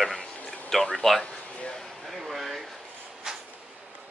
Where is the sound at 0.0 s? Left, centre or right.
Centre.